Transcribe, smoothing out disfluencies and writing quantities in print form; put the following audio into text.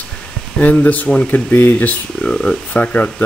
And this one could be just factor out